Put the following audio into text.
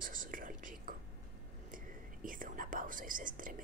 Susurró el chico. Hizo una pausa y se estremeció.